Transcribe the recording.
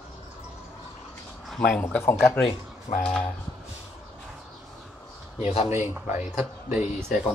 Mang một cái phong cách riêng mà nhiều thanh niên lại thích đi xe con.